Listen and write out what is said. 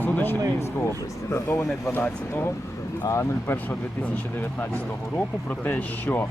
Суду Чернігівської області, датований 12.01.2019 року, про те, що